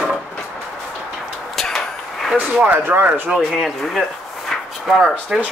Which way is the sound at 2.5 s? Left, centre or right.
Centre.